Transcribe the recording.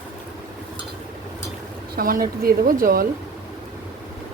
সামান্য একটু দিয়ে দেবো জল।